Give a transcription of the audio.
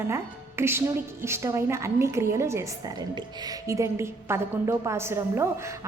కృష్ణుడికి ఇష్టమైన అన్ని క్రియలు చేస్తారండి. ఇదండి 11వ పాసురంలో.